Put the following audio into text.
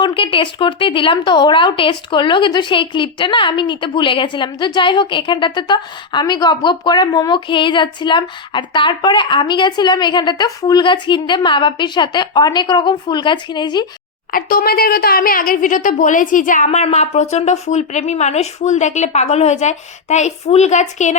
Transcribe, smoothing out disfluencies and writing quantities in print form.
বোনকে টেস্ট করতে দিলাম, তো ওরাও টেস্ট করলো, কিন্তু সেই ক্লিপটা না আমি নিতে ভুলে গেছিলাম। তো যাই হোক, এখানটাতে তো আমি গপ গপ করে মোমো খেয়ে যাচ্ছিলাম। আর তারপরে আমি গেছিলাম এখানটাতে ফুল গাছ কিনতে মা বাপির সাথে, অনেক রকম ফুল গাছ কিনেছি। আর তোমাদেরকে তো আমি আগের ভিডিওতে বলেছি যে আমার মা প্রচণ্ড ফুলপ্রেমী মানুষ, ফুল দেখলে পাগল হয়ে যায়, তাই ফুল গাছ কেনা।